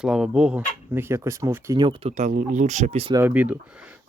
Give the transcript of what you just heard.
Слава Богу, в них якось, мов тіньок тут, а лучше після обіду.